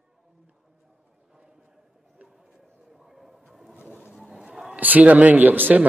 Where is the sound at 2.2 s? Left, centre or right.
Centre.